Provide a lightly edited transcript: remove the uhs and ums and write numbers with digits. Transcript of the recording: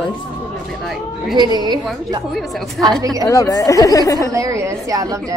A little bit like, really? Why would you call yourself that? I love it. I think it's hilarious. Yeah, I loved it.